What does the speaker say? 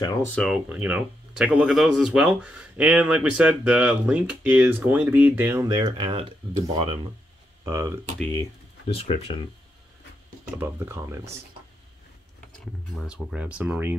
Channel, so, you know, take a look at those as well. And like we said, the link is going to be down there at the bottom of the description above the comments. Might as well grab some Marine.